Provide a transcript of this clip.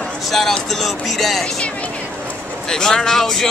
Shout outs to Lil B Dash. Hey, shout outs.